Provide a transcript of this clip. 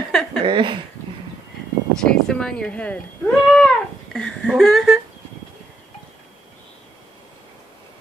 Where? Chase him on your head. Oh.